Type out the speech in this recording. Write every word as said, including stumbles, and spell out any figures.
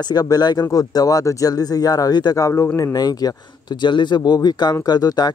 का bell icon को दबा दो जल्दी से यार, अभी तक आप लोगों ने नहीं किया तो जल्दी से वो भी काम कर दो ताकि।